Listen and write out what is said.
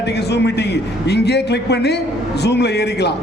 Zoom meeting இங்கேயே click பண்ணி ஜூமில் ஏறிக்கலாம்.